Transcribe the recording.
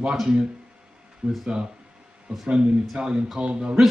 Watching it with a friend in Italian called.